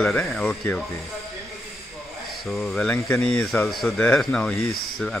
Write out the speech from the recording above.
Okay, okay. So Velankani is also there. Now he is